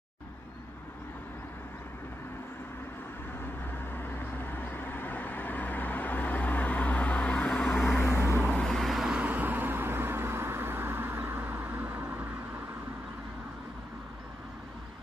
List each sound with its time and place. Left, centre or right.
3.9 s vehicle: left; by 7.7 s centre
8.0 s vehicle: left
8.5 s vehicle: centre
8.7 s vehicle: centre
9.1 s vehicle: right